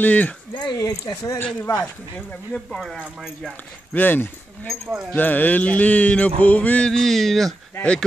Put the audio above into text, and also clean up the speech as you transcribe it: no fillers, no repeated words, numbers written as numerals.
Lei è la sorella di Walter, non è buona da mangiare. Vieni. Non è buona da Ellino, poverino. Ecco.